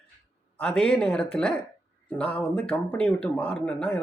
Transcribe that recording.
அதே நேரத்தில் நான் வந்து கம்பெனி விட்டு மாறினேன்னா.